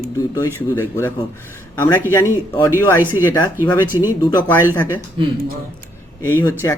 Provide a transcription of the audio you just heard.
দুটোই শুধু দেখবো। দেখো, আমরা কি জানি অডিও আইসি যেটা কিভাবে চিনি? দুটো কয়েল থাকে। এই হচ্ছে।